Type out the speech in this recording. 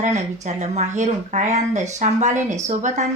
विचारलं, माहेरून काय आणलं? शांबालेने सोबत आणलं.